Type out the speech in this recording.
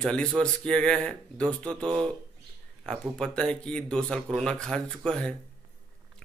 39 वर्ष किया गया है। दोस्तों, तो आपको पता है कि 2 साल कोरोना खा चुका है।